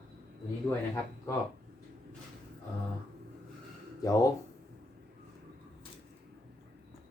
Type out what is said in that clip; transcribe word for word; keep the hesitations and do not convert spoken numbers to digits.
ตัวนี้ด้วยนะครับ ก็ เอ่อ เดี๋ยว